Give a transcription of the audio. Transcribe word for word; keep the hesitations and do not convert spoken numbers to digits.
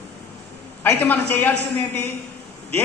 అయితే మనం చేయాల్సింది ఏంటి?